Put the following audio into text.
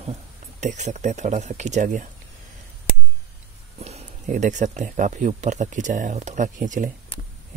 देख सकते हैं थोड़ा सा खींचा गया, ये देख सकते हैं काफ़ी ऊपर तक खींचा है और थोड़ा खींच लें।